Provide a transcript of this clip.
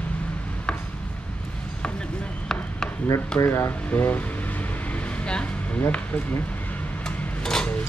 ងឹតពេកអាព្រោះ ចា ងឹតពេកណា។